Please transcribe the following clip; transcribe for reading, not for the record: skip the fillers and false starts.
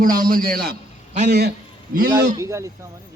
కూడా అమలు చేయాల. కానీ వీళ్ళు.